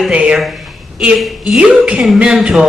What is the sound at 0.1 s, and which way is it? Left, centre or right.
Speech, centre.